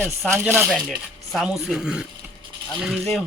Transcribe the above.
Sanjana branded সামুসি, আমি নিজেই।